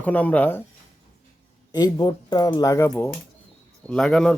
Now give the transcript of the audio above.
এখন আমরা এই বোর্ডটা লাগাবো, লাগানোর।